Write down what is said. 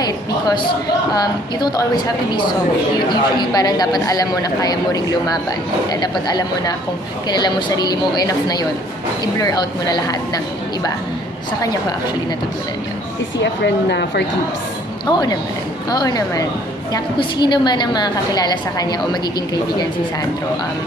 Because you don't always have to be soft. Usually, parang dapat alam mo na kaya mo ring lumaban. Kaya dapat alam mo na kung kilala mo sarili mo, enough na yon. I-blur out mo na lahat ng iba. Sa kanya ko actually natutunan yun. Is he a friend na for keeps? Oo naman. Oo naman. Kaya kung sino man ang makakakilala sa kanya o magiging kaibigan si Sandro,